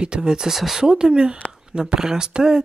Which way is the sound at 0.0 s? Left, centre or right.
Right.